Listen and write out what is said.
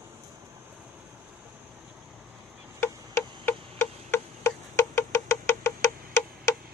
(no speech)